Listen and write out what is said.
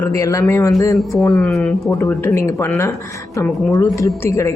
எல்லாமே வந்து ஃபோன் போட்டு விட்டு நீங்கள் பண்ணால் நமக்கு முழு திருப்தி கிடைக்கும்.